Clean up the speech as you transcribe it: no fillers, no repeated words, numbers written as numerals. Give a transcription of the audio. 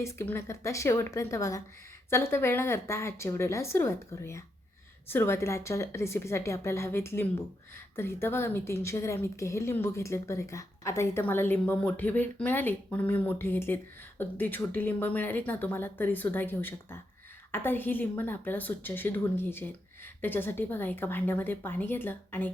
Skip न करता शेवटपर्यंत बघा. चला तर वेळ न करता आजच्या व्हिडिओला सुरुवात करूया. सुरुवातीला आजच्या रेसिपीसाठी आपल्याला हवेत लिंबू. तर इथं बघा मी 300 ग्रॅम इतके हे लिंबू घेतलेत बरं का. आता इथं मला लिंब मोठी मिळाली म्हणून मी मोठी घेतलीत. अगदी छोटी लिंब मिळालीत ना तुम्हाला तरीसुद्धा घेऊ शकता. आता ही लिंब ना आपल्याला स्वच्छ अशी धुवून घ्यायची आहेत. त्याच्यासाठी बघा एका भांड्यामध्ये पाणी घेतलं आणि